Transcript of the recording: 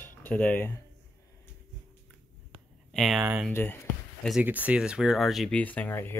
Today. And as you can see, this weird RGB thing right here.